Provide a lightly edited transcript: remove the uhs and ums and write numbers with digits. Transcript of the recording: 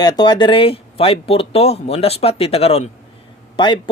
Ato adere 542 mo on the spot tita karon. 5.